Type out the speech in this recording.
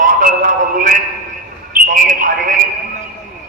মহাতাজ বলবেন, সঙ্গে থাকবেন।